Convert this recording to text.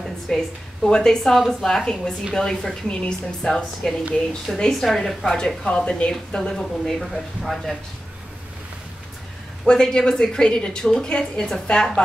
Open space. But what they saw was lacking was the ability for communities themselves to get engaged. So they started a project called the Livable Neighborhood Project. What they did was they created a toolkit. It's a fat